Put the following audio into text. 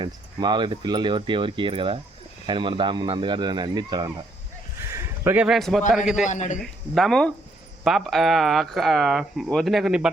మామూలుగా అయితే పిల్లలు ఎవరికి ఎవరికి ఇయ్యరు కదా, కానీ మన దాము నందుగాడు అన్ని ఇచ్చాడంట. ఓకే ఫ్రెండ్స్, మొత్తానికి అయితే దాము పాప వదినకు నీ బట్టలు.